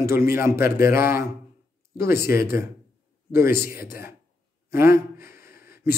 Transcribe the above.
Il Milan perderà. Dove siete? Dove siete? Eh? Mi